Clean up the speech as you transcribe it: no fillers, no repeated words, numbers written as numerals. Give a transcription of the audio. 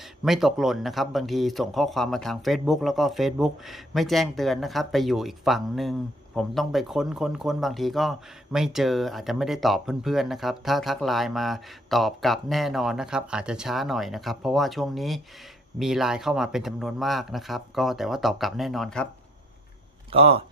ไม่ตกหล่นนะครับ บางทีส่งข้อความมาทาง Facebook แล้วก็ Facebook ไม่แจ้งเตือนนะครับ ไปอยู่อีกฝั่งหนึ่งผมต้องไปค้นค้นค้นบางทีก็ไม่เจออาจจะไม่ได้ตอบเพื่อนๆนะครับ ถ้าทักไลน์มาตอบกลับแน่นอนนะครับ อาจจะช้าหน่อยนะครับ เพราะว่าช่วงนี้ มีไลน์เข้ามาเป็นจำนวนมากนะครับ ก็แต่ว่าตอบกลับแน่นอนครับ ก็